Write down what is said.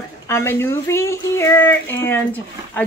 Aman'Ovy here, and I